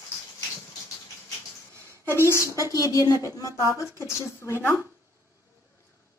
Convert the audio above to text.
هذه هي الشباكيه ديالنا بعد ما طابت، كتجي زوينة.